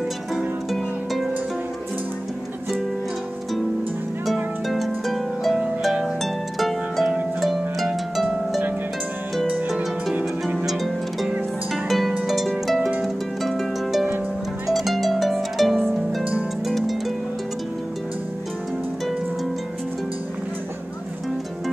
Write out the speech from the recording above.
(no speech)